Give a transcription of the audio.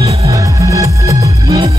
(no speech)